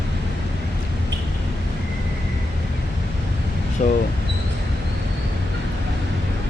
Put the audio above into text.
So.